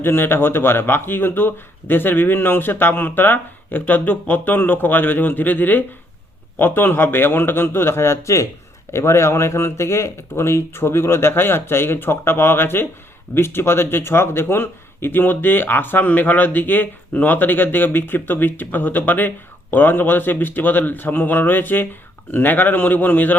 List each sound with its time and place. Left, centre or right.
0.0 s speech: left